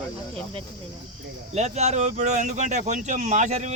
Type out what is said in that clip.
లేదు సార్, ఇప్పుడు ఎందుకంటే కొంచెం మాషరి.